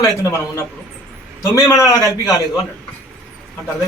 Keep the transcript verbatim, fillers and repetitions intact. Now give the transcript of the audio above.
అవుతుండే మనం ఉన్నప్పుడు, తొమ్మిది మండలాలు కలిపి కాలేదు అన్నాడు. అంటే అర్థం.